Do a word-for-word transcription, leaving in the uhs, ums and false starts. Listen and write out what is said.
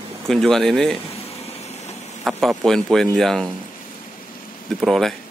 Kunjungan ini apa poin-poin yang diperoleh?